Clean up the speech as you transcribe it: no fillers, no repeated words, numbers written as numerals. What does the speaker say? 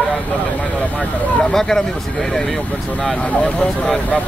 Mi hermano, la máscara. La máscara Music, que viene ahí. Mío personal, mío personal.